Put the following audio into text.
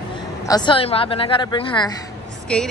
I was telling Robin I gotta bring her skating.